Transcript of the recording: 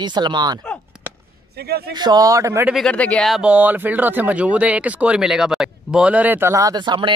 Salman. Shot mid wicket ते गया ball, fielder उत्थे मौजूद है, एक स्कोर मिलेगा भाई। बॉलर है तलहा ते सामने।